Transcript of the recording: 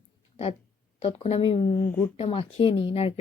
ততক্ষণ আমি গুড়টা মাখিয়ে নিই নারকেল।